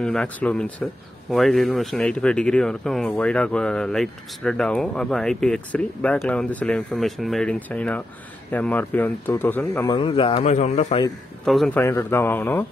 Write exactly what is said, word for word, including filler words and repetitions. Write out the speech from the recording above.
Max lumens wide illumination eighty five degree வரைக்கும் உங்களுக்கு வைடாக light spread ஆகும். அப்புறம் IP X three. பேக்கில் வந்து சில information, made in China, M R P வந்து டூ தௌசண்ட். நம்ம வந்து அமேசானில் five thousand five hundred தான் வாங்கினோம்.